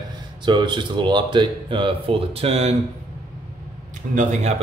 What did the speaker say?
So it's just a little update for the turn. Nothing happened.